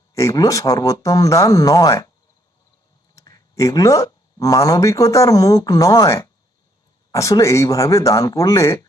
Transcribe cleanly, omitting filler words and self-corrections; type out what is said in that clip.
এগুলো সর্বোত্তম দান নয়, এগুলো মানবিকতার মুখ নয়। আসলে এইভাবে দান করলে